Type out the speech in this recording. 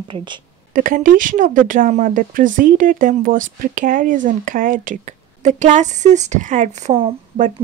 Bridge. The condition of the drama that preceded them was precarious and chaotic. The classicists had form but